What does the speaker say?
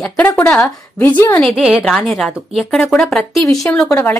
ఎక్కడ కూడా విజయం అనేది రానే రాదు. ఎక్కడ కూడా ప్రతి విషయంలో కూడా వాళ్ళ.